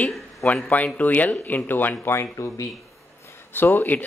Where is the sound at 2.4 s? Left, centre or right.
Left.